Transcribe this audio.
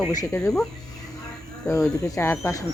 অভিষেকে দেবো। তো ওইদিকে চার বাসন।